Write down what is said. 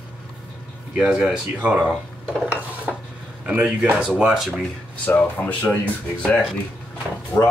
You guys gotta see, hold on. I know you guys are watching me, so I'm gonna show you exactly raw.